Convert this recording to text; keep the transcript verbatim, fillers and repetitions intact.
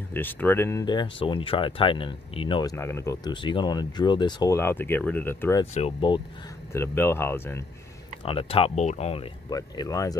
There's thread in there, so when you try to tighten it, you know it's not gonna go through. So you're gonna wanna drill this hole out to get rid of the thread, so it'll bolt to the bell housing on the top bolt only. But it lines up.